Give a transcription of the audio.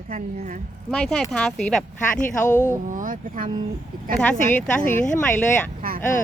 ท่านนะคะ ไม่ใช่ทาสีแบบพระที่เขา อ๋อไปทำกิจกรรม ไปทาสีให้ใหม่เลยอ่ะ ค่ะ เออ